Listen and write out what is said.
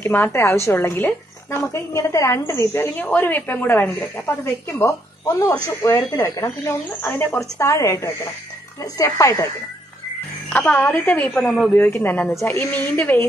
മാത്രമേ ആവശ്യമുള്ളെങ്കിൽ നമുക്ക് ഇങ്ങനത്തെ രണ്ട് വീപ്പ അല്ലെങ്കിൽ ഒരു വീപ്പയും കൂടെ വേണമെങ്കിൽ വെക്കാം. അപ്പോൾ അത് വെക്കുമ്പോൾ ഒന്ന് കുറച്ച് ഉയരത്തിൽ വെക്കണം, പിന്നെ ഒന്ന് അതിന്റെ കുറച്ച് താഴെയായിട്ട് വെക്കണം, സ്റ്റെപ്പായിട്ട് വെക്കണം. അപ്പോൾ ആദ്യത്തെ വീപ്പ നമ്മൾ ഉപയോഗിക്കുന്നത് എന്നാന്ന് വെച്ചാൽ ഈ മീനിന്റെ